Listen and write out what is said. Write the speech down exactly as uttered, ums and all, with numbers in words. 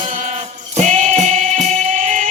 હે.